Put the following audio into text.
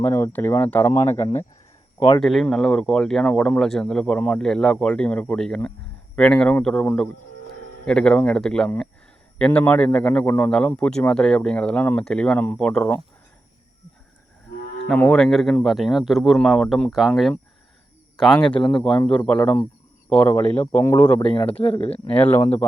மாதிரி ஒரு தெளிவான தரமான கன்று, குவாலிட்டிலையும் நல்ல ஒரு குவாலிட்டியான உடம்புல சேர்ந்ததில் புறமாட்டில் எல்லா குவாலிட்டியும் இருக்கக்கூடிய கன்று. வேணுங்கிறவங்க தொடர்பு கொண்டு எடுக்கிறவங்க எடுத்துக்கலாமுங்க. எந்த மாடு எந்த கன்று கொண்டு வந்தாலும் பூச்சி மாத்திரை அப்படிங்கிறதெல்லாம் நம்ம தெளிவாக நம்ம போட்டுடுறோம். நம்ம ஊர் எங்கே இருக்குதுன்னு பார்த்தீங்கன்னா திருப்பூர் மாவட்டம் காங்கேயம். காங்கேயத்துலேருந்து கோயம்புத்தூர் பல்லடம் போகிற வழியில் பொங்கலூர் அப்படிங்கிற இடத்துல இருக்குது. நேரில் வந்து.